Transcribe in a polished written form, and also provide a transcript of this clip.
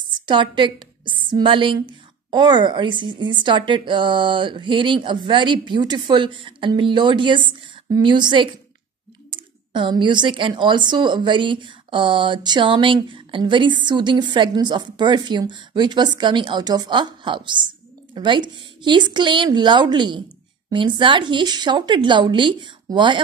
Started smelling or he started hearing a very beautiful and melodious music and also a very charming and very soothing fragrance of perfume which was coming out of a house, right? He exclaimed loudly, means that he shouted loudly, "Why